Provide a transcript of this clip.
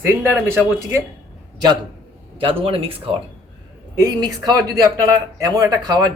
সেন্ডারে মেশাবো হচ্ছে গিয়ে জাদু। জাদু মানে মিক্স খাবার। এই মিক্স খাবার যদি আপনারা এমন একটা খাবার।